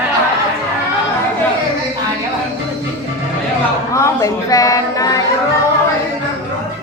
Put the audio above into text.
น้องเป็นแฟนนายร้อย